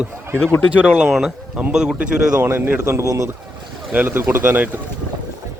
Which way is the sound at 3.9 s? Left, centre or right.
Right.